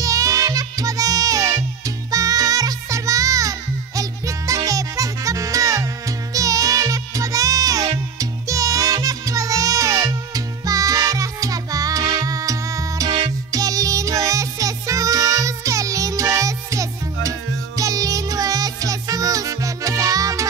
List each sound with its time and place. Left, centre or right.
0.0 s music: right